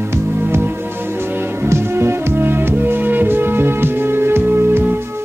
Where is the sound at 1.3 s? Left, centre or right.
Right.